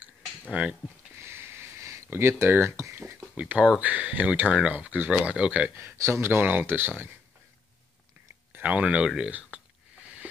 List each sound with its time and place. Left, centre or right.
0.5 s speech: centre
1.1 s a sound: right
2.0 s speech: right
3.3 s speech: centre
5.8 s speech: right
8.5 s speech: centre